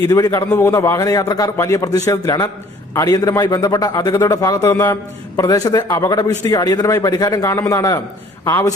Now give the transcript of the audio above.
ഇതുവഴി കടന്നുപോകുന്ന വാഹനയാത്രക്കാർ വലിയ പ്രതിഷേധത്തിലാണ്. അടിയന്തരമായി ബന്ധപ്പെട്ട അധികൃതരുടെ ഭാഗത്തുനിന്ന് പ്രദേശത്തെ അപകട ഭീഷണിക്ക് അടിയന്തരമായി പരിഹാരം കാണണമെന്നാണ് ആവശ്യം.